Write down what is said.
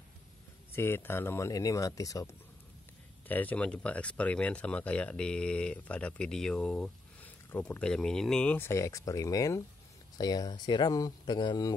Si tanaman ini mati sob. Saya cuma coba eksperimen sama kayak di pada video rumput gajah mini ini, saya eksperimen, saya siram dengan